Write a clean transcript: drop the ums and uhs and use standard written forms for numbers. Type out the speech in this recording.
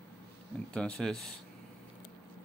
Entonces.